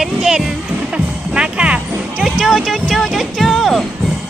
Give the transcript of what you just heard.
เย็นๆ มาค่ะ จู้จู้จู้จู้จู้จู้